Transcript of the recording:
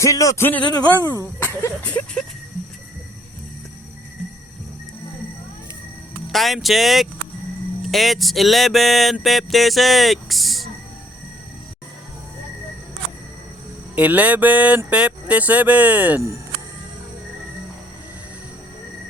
Time check. It's 11:56. 11:57.